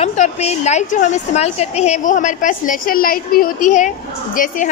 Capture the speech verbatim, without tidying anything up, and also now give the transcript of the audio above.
आमतौर पे लाइट जो हम इस्तेमाल करते हैं, वो हमारे पास नेचुरल लाइट भी होती है, जैसे।